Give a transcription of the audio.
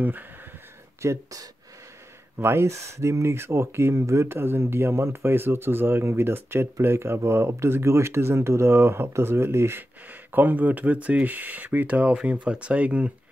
Jet Weiß demnächst auch geben wird, also in Diamantweiß sozusagen wie das Jet Black, aber ob das Gerüchte sind oder ob das wirklich kommen wird, wird sich später auf jeden Fall zeigen.